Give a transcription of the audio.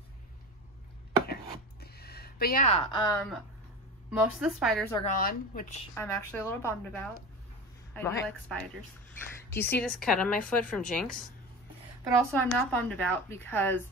Here. But yeah, most of the spiders are gone, which I'm actually a little bummed about. I do like spiders. Do you see this cut on my foot from Jinx? But also I'm not bummed about because